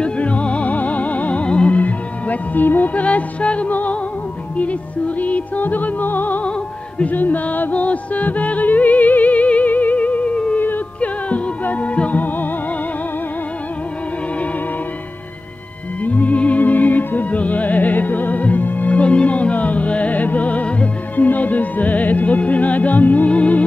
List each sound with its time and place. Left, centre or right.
0.0 s music: left
16.0 s music: left